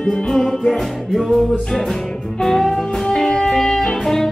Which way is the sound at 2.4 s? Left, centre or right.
Centre.